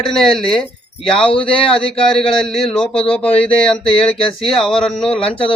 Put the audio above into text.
ಘಟನೆಯಲ್ಲಿ ಯಾವುದೇ ಅಧಿಕಾರಿಗಳಲ್ಲಿ ಲೋಪದೋಷವಿದೆ ಅಂತ ಹೇಳಿಕೆಸಿ ಅವರನ್ನು ಲಂಚದ.